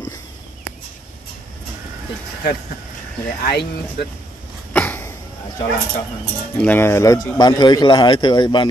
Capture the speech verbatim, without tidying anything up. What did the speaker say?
តិចតែឯងរត់ចោលឡើងចោល ហ្នឹងហើយឥឡូវបានធ្វើអីខ្លះហើយធ្វើអីបាន។